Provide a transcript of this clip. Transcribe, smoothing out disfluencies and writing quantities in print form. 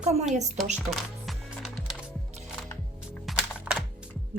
Має 100 штук.